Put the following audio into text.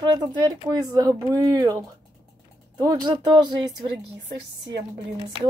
Про эту дверьку и забыл. Тут же тоже есть враги. Совсем, блин, из головы.